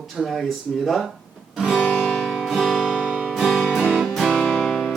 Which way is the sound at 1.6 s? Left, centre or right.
Centre.